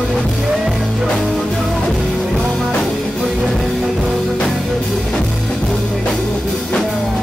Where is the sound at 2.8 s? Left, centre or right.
Centre.